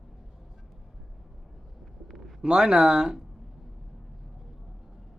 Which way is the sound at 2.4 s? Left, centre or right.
Right.